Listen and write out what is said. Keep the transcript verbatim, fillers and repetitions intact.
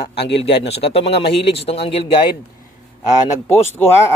Angle guide, no. So kato mga mahilig sa itong angle guide, uh, nagpost ko ha.